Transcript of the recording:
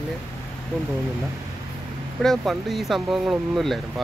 ഒന്നും തോന്നുന്നില്ല. ഇവിടെ പണ്ട് ഈ സംഭവങ്ങളൊന്നുമില്ലായിരുന്നു.